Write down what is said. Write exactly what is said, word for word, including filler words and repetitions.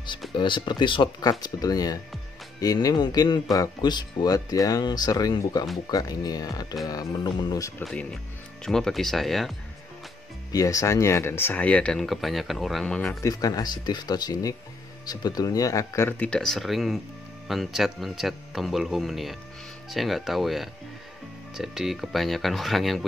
Seperti shortcut sebetulnya. Ini mungkin bagus buat yang sering buka-buka ini ya, ada menu-menu seperti ini. Cuma bagi saya biasanya, dan saya dan kebanyakan orang mengaktifkan Assistive Touch ini sebetulnya agar tidak sering mencet-mencet tombol home ini ya. Saya nggak tahu ya. Jadi kebanyakan orang yang